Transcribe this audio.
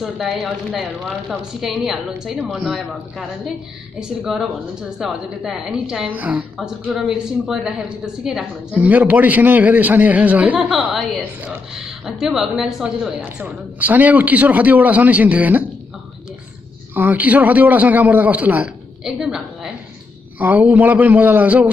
किशोर दाई, अर्जुन दाईहरू उहाँहरू त अब सिकाइ नै हाल्नुहुन्छ होइन, म नयाँ भएको कारणले यसरी गर भन्नुहुन्छ। जस्तै हजुरले त एनी टाइम हजुरको र मेरो सिन परिराखेपछि त सिकाइराख्नुहुन्छ। मेरो बढी सिनै फेरि सानिया छ है। यस, त्यो भएको हुनाले सजिलो भइरहेको छ भनौँ न। सानियाको किशोर खतिवडासँग नै सिन थियो होइन? किशोर खतिवडासँग काम गर्दा कस्तो लाग्यो? एकदम राम्रो लाग्यो। ऊ मलाई पनि मजा लाग्छ।